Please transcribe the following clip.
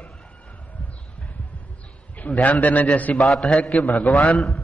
ध्यान देने जैसी बात है कि भगवान।